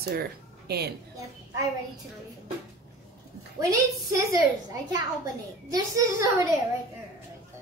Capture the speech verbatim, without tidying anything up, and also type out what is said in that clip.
In. Yep, I already took it from there. We need scissors. I can't open it. There's scissors over there, right there. Right there.